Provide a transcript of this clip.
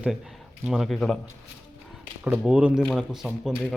అయితే మనకి ఇక్కడ బోర్ ఉంది, మనకు సంపు ఉంది. ఇక్కడ.